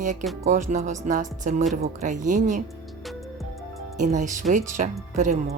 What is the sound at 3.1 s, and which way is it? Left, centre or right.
Music, centre.